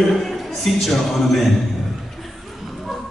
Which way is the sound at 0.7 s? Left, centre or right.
Centre.